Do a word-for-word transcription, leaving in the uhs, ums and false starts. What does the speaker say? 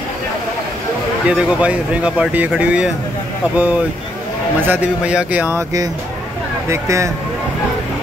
ये देखो भाई रेंगा पार्टी ये खड़ी हुई है। अब मनसा देवी मैया के यहाँ आके देखते हैं।